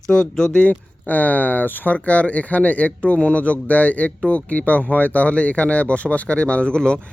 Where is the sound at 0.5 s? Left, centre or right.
Left.